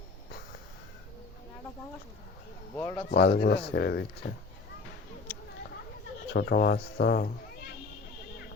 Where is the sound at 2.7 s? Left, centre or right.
Centre.